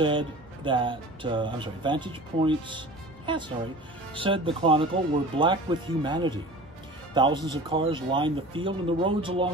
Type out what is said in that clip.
Said that, vantage points, said the Chronicle, were black with humanity. Thousands of cars lined the field and the roads along.